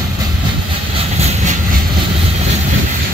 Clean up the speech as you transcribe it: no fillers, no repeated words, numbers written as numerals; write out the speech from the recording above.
(no speech)